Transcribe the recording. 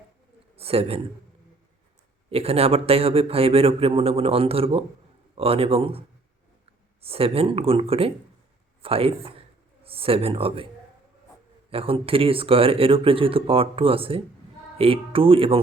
7। এখানে আবার তাই হবে, ফাইভের উপরে মনে মনে ওয়ান ধরবো, ওয়ান এবং সেভেন গুণ করে 5 7 হবে। এখন থ্রি স্কোয়ার, এর উপরে যেহেতু পাওয়ার টু আছে, এই টু এবং